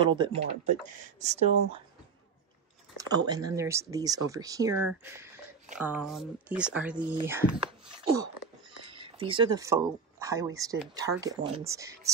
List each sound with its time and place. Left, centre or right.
0.0 s speech: centre
3.0 s speech: centre